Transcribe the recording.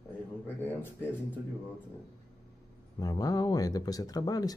Aí vai ganhando os pezinhos tudo de volta, né? Normal, é. Depois você trabalha.